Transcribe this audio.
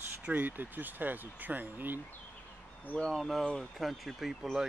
Street that just has a train. We all know the country people like.